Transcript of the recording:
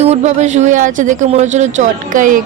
ভাবে শুয়ে আছে দেখে মনে হচ্ছিল চটকাই।